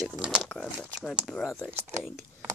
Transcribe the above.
Stick in the background, that's my brother's thing.